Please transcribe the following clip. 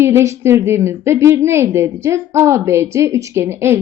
Birleştirdiğimizde bir ne elde edeceğiz? ABC üçgeni elde